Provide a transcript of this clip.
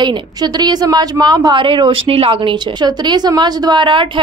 લઈને ક્ષત્રિય સમાજમાં ભારે રોષની લાગણી છે. ક્ષત્રિય સમાજ દ્વારા.